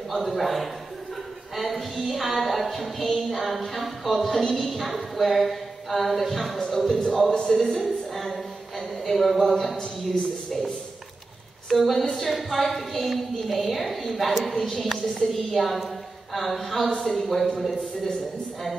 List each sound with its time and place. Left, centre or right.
0.1 s a woman's voice: centre
7.8 s a sound: centre
11.7 s a woman's voice: centre